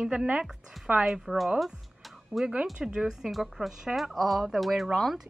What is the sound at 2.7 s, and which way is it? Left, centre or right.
Speech, centre.